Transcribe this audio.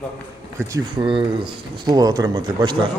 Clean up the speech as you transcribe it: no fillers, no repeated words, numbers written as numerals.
Хотів слово отримати, бачите.